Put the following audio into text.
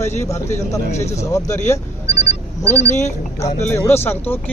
पाहिजे, ही भारतीय जनता पक्षाची जबाबदारी आहे. म्हणून मी आपल्याला एवढंच सांगतो की.